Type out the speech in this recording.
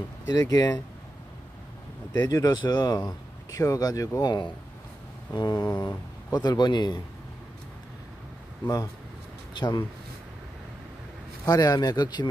이렇게 대주로서 키워가지고 꽃을 보니 뭐 참 화려함에.